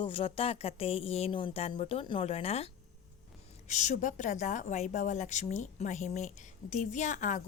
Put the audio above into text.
ವ್ರತ ಕತೆ ಏನು ಅಂತ ಅಂದ್ಬಿಟ್ಟು ನೋಡೋಣ. ಶುಭಪ್ರದ ವೈಭವಲಕ್ಷ್ಮಿ ಮಹಿಮೆ. ದಿವ್ಯ ಹಾಗೂ.